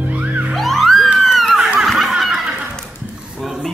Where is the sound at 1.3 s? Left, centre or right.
Centre.